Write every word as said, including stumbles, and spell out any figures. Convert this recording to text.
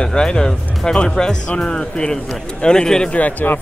Right? Or Privateer Press? Owner, creative director. Owner, creative director.